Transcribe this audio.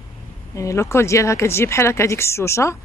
يعني le col ديالها كتجي بحال هكا ديك الشوشه.